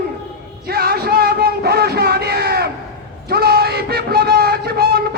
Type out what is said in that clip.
যে আশা এবং ভরসা নিয়ে জুলাই বিপ্লবে জীবন।